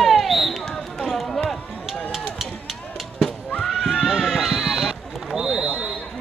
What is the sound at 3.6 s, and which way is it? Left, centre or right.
Neigh, centre.